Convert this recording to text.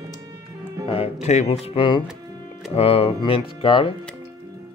A tablespoon of minced garlic.